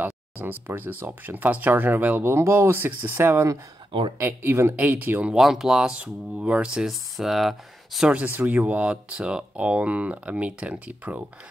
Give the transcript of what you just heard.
doesn't support this option. Fast charger available on both, 67 or even 80 on OnePlus versus 33 watt on Mi 10T Pro.